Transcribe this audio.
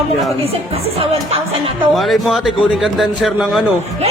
Yan. Pag-isip kasi sa 1,000 na to. Malay mo ate, kunin kang dancer ng ano.